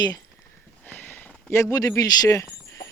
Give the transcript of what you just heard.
Як буде більше.